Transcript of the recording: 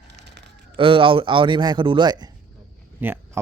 เออ เอานี่ไปให้เขาดูด้วย เนี่ยเอา